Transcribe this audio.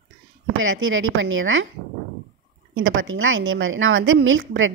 இப்போ எல்லாத்தையும் ரெடி பண்ணிடுறேன். இந்த பார்த்தீங்களா, இதே மாதிரி நான் வந்து மில்க் பிரெட்.